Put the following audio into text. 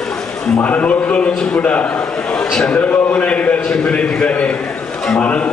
మన నోట్లో నుంచి కూడా చంద్రబాబు నాయుడు గారు చెప్పినట్టుగానే మనం.